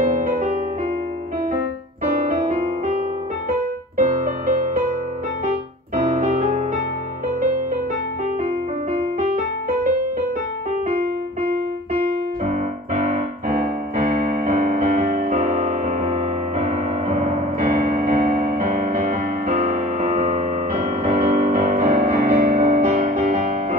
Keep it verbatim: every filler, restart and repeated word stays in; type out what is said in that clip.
(no speech)